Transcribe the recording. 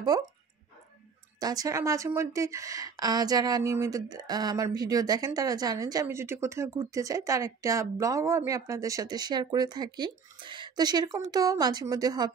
তাছাড়া মাঝে মধ্যে যারা নিয়মিত আমার ভিডিও দেখেন তারা জানেন যে আমি যদি কোথাও ঘুরতে যাই তার একটা ব্লগও আমি আপনাদের সাথে শেয়ার করে থাকি। তো সেরকম তো মাঝে মধ্যে হবে।